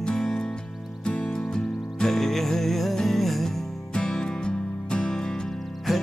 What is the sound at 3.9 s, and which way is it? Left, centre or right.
Music, centre.